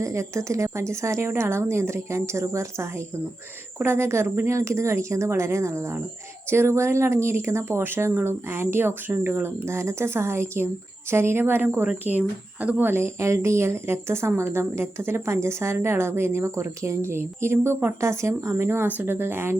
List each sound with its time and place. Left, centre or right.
0.0 s a woman's voice: right
1.3 s speech: right
3.8 s a woman's voice: right
12.8 s a woman's voice: right
13.1 s speech: right
18.0 s speech: right
18.5 s a woman's voice: right